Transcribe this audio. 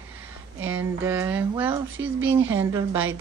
And well, she's being handled by